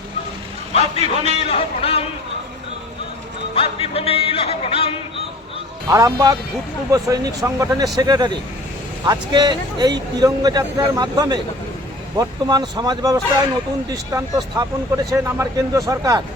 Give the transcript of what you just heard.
মাতৃভূমি লহ প্রণাম, মাতৃভূমি লহ প্রণাম। আরামবাগ ভূতপূর্ব সৈনিক সংগঠনের সেক্রেটারি। আজকে এই তিরঙ্গা যাত্রার মাধ্যমে বর্তমান সমাজ ব্যবস্থায় নতুন দৃষ্টান্ত স্থাপন করেছেন আমার কেন্দ্র সরকার।